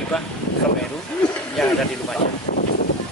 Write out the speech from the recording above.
Semeru yang ada di Lumajang.